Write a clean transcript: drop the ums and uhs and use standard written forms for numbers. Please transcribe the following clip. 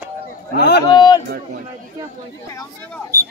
9 point, 9 point.